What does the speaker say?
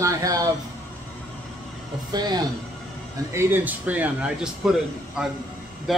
I have a fan, an 8-inch fan, and I just put that